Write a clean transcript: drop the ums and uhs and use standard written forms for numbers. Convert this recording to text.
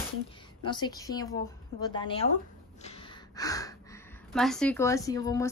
Assim, não sei que fim eu vou dar nela. Mas ficou assim, eu vou mostrar.